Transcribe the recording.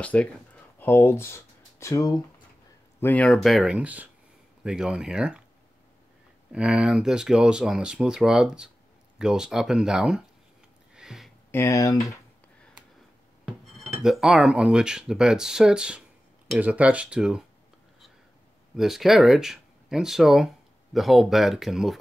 Plastic holds two linear bearings. They go in here, and this goes on the smooth rod, goes up and down, and the arm on which the bed sits is attached to this carriage, and so the whole bed can move.